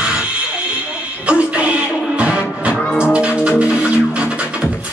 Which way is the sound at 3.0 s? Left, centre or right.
Right.